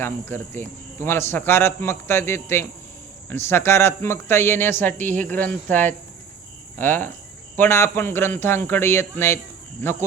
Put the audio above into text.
काम करते, तुम्हाला सकारात्मकता देते. आणि सकारात्मकता येण्यासाठी हे ग्रंथ आहेत. पण आपण ग्रंथांकडे येत नाहीत. नको.